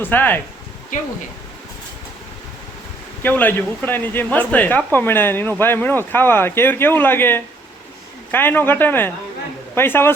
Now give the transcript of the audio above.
સાહેબ. કેવું છે? કેવું લાગ્યું? ઉખડાની જેમ મસ્ત. તરબૂચ કાપવા મીણ્યા, એનો ભાઈ મીણો ખાવા. કેવું કેવું લાગે? કાંઈ નો ઘટે ને પૈસા.